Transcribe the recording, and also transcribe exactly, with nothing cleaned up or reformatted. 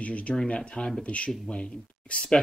During that time, but they should wane, especially.